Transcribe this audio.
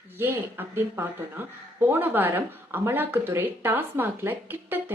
ஏன் அப்படின்னு பார்த்தோம்னா, போன வாரம் அமலாக்கத்துறை டாஸ்மாக்ல கிட்டத்தட்ட